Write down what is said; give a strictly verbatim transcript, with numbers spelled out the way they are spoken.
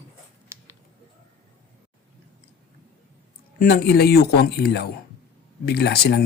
Nang ilayo ko ang ilaw, bigla silang